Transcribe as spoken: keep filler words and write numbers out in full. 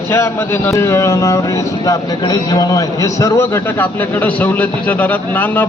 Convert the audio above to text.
त्याच्यामध्ये न सुद्धा आपल्याकडे जीवाणू आहेत. हे सर्व घटक आपल्याकडे सवलतीच्या दरात नाना.